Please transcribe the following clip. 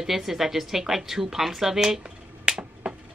This is I just take like 2 pumps of it.